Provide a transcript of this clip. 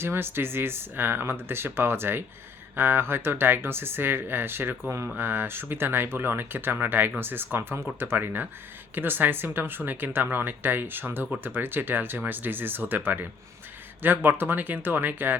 Alzheimer's disease আমাদের দেশে পাওয়া যায়। হয়তো ডায়াগনোসিসের সেরকম সুবিধা নাই বলে অনেক ক্ষেত্রে আমরা ডায়াগনোসিস কনফার্ম করতে পারি না, কিন্তু সাইন সিমটম শুনে কিন্তু আমরা অনেকটাই সন্দেহ করতে পারি যে এটা অ্যালঝেইমার্স ডিজিজ হতে পারে। যাই হোক, বর্তমানে কিন্তু অনেক